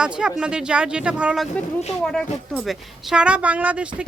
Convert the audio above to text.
আছে। আপনাদের যার যেটা ভালো লাগবে দ্রুত অর্ডার করতে হবে। সারা বাংলাদেশ থেকে।